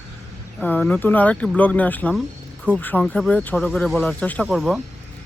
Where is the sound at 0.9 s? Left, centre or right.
Left.